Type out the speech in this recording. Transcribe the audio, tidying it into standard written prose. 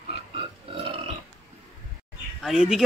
আর এদিকে।